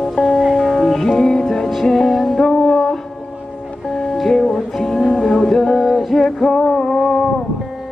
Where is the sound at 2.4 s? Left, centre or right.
Left.